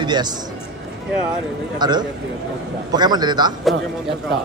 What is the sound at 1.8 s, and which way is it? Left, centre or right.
Speech, centre.